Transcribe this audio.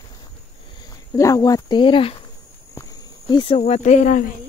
La guatera. Hizo guatera.